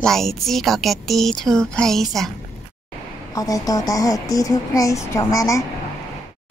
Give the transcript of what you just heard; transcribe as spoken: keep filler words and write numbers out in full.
荔枝角嘅 D two Place 啊！我哋到底去 D two Place 做咩呢？